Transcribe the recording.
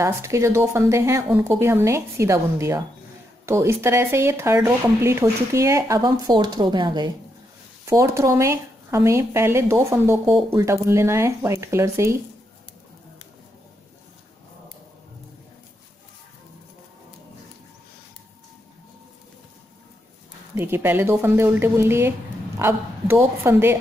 Last के जो दो फंदे हैं उनको भी हमने सीधा बुन दिया। तो इस तरह से ये third row complete हो चुकी है। अब हम फोर्थ रो में आ गए। फोर्थ रो में हमें पहले दो फंदों को उल्टा बुन लेना है वाइट कलर से ही। देखिए पहले दो फंदे उल्टे बुन लिए, अब दो फंदे।